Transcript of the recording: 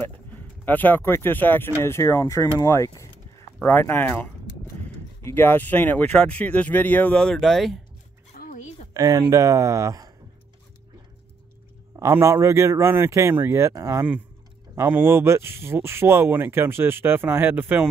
That's how quick this action is here on Truman Lake right now. You guys seen it. We tried to shoot this video the other day. Oh, he's a And I'm not real good at running a camera yet. I'm a little bit slow when it comes to this stuff, and I had to film.